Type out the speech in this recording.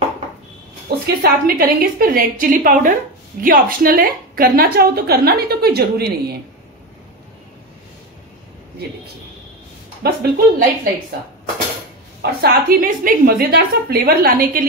उसके साथ में करेंगे इस पर red chilli powder. ये ऑप्शनल है, करना चाहो तो करना, नहीं तो कोई जरूरी नहीं है। ये देखिए, बस बिल्कुल लाइट लाइट सा। और साथ ही में इसमें एक मजेदार सा फ्लेवर लाने के लिए।